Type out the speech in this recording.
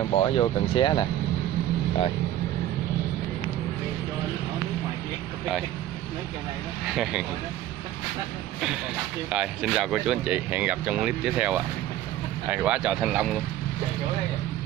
Bỏ vô cần xé nè. Rồi. Rồi. Rồi, xin chào cô chú anh chị, hẹn gặp trong clip tiếp theo ạ. Quá trời thanh long luôn.